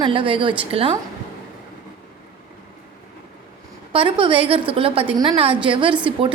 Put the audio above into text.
நல்லா வேக வச்சுக்கலாம். பருப்பு வேகிறதுக்குள்ளே பார்த்திங்கன்னா நான் ஜவ்வரிசி போட்டு.